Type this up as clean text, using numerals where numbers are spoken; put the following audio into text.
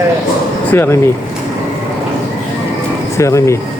เสื้อไม่มี เสื้อไม่มี